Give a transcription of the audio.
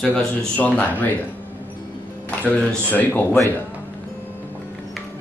这个是酸奶味的，这个是水果味的。